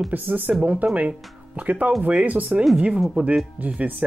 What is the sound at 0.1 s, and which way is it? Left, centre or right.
Speech, right.